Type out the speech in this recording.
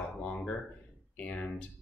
Longer, and